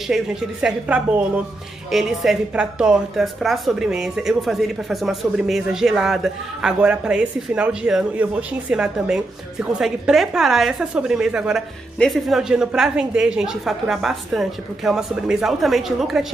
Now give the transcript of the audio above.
Recheio, gente, ele serve pra bolo, ele serve pra tortas, pra sobremesa. Eu vou fazer ele pra fazer uma sobremesa gelada agora pra esse final de ano. E eu vou te ensinar também, você consegue preparar essa sobremesa agora nesse final de ano pra vender, gente, e faturar bastante, porque é uma sobremesa altamente lucrativa.